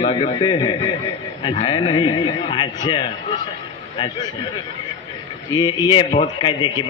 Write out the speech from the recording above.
लगते हैं, है नहीं। अच्छा अच्छा, ये बहुत कायदे की।